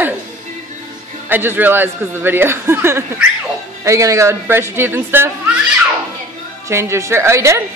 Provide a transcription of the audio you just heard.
I just realized because of the video. Are you going to go brush your teeth and stuff? Change your shirt. Oh, you did?